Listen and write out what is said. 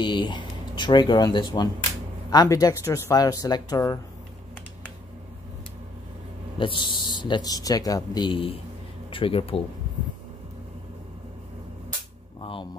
Trigger on this one. Ambidextrous fire selector. Let's check out the trigger pull. Oh.